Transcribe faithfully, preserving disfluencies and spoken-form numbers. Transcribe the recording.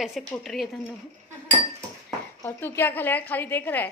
कैसे कूट रही है धनु, और तू क्या खाली खाली देख रहा है।